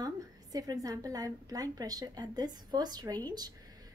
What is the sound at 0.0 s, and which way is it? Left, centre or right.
A woman's voice, centre.